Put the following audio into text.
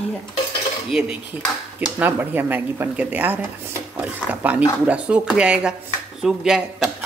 है। ये देखिए कितना बढ़िया मैगी बन के तैयार है और इसका पानी पूरा सूख जाएगा। सूख जाए तब।